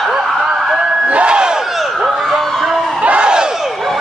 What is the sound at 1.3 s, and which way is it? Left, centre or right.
Battle cry, right.